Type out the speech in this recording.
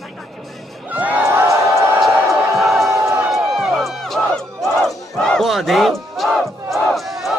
Foda, hein?